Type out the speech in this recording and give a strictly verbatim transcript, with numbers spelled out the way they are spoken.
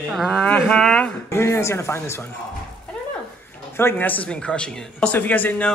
Uh-huh. Who do you think's gonna find this one? I don't know. I feel like Nessa's been crushing it. Also, if you guys didn't know,